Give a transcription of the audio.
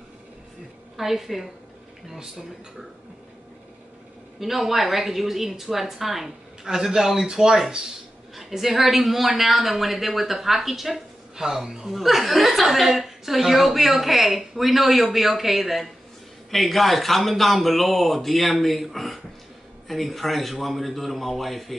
How you feel? My stomach hurt. You know why, right? Because you was eating two at a time. I did that only twice. Is it hurting more now than when it did with the Paqui chip? Hell no. So you'll be okay. We know you'll be okay then. Hey guys, comment down below, DM me any pranks you want me to do to my wife here.